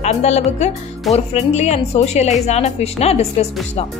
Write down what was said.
அந்த அளவுக்கு ஒரு ஃப்ரெண்ட்லி அண்ட் சோஷியலைஸான ஃபிஷ்னா டிஸ்கஸ் ஃபிஷ் தான்.